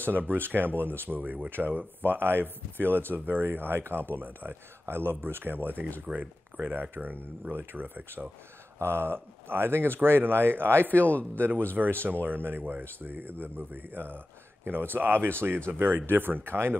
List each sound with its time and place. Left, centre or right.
0.0 s speech: right
8.8 s speech: right
10.9 s speech: left
11.3 s speech: right